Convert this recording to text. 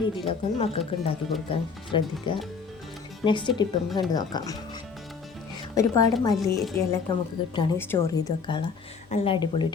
രീതിയിലൊക്കെ ഒന്ന് മക്കൾക്ക് ഉണ്ടാക്കി കൊടുക്കാൻ ശ്രദ്ധിക്കുക. നെക്സ്റ്റ് ടിപ്പ് നമുക്ക് കണ്ടു നോക്കാം. ഒരുപാട് മല്ലി ഇലയൊക്കെ നമുക്ക് കിട്ടുകയാണെങ്കിൽ സ്റ്റോർ ചെയ്ത് വെക്കാനുള്ള നല്ല അടിപൊളി.